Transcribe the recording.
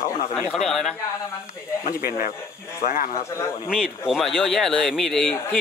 อันนี้เขาเรียกอะไรนะ มันจะเป็นแบบสวยงามครับ มีดผมอ่ะเยอะแยะเลยมีดไอ้ที่